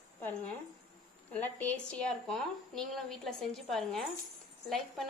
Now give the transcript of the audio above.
பாருங்கள், நல்லா டேஸ்டியாக இருக்கும். நீங்களும் வீட்டில் செஞ்சு பாருங்கள். லைக் பண்ண.